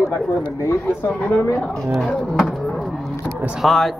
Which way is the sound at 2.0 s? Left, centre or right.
Centre.